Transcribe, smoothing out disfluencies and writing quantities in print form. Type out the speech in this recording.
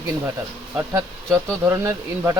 Inverter, অর্থাৎ যত ধরনের ইনভার্টার।